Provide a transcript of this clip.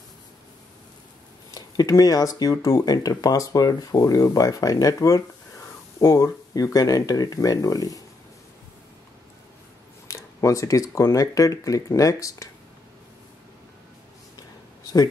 It may ask you to enter password for your Wi-Fi network, or you can enter it manually. Once it is connected, click next. So it